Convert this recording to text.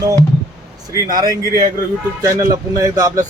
Shri Narayangiri agro YouTube चॅनलला पुन्हा एकदा आपल्या.